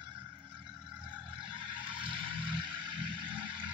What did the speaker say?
(no speech)